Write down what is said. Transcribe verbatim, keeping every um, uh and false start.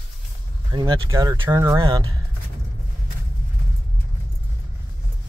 Pretty much got her turned around.